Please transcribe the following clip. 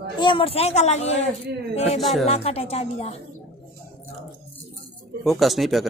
اے موٹر سائیکل والی ہے۔ اے اچھا۔ لاکٹ ہے چابی دا۔ فوکس نہیں پیا۔